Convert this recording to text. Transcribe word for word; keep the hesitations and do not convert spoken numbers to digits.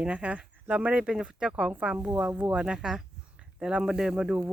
นะคะ เราไม่ได้เป็นเจ้าของฟาร์มวัววัวนะคะ แต่เรามาเดินมาดู